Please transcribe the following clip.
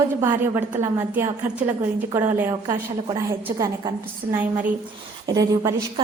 రోజు భార్యాభర్తల మధ్య ఖర్చుల గురించి గొడవలయ్యే అవకాశాలు కూడా హెచ్చుగానే కనిపిస్తున్నాయి. మరి ఈరోజు పరిష్కారం.